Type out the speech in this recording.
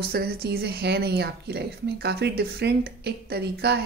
उस तरह से चीज़ें हैं नहीं आपकी लाइफ में। काफ़ी डिफरेंट एक तरीका।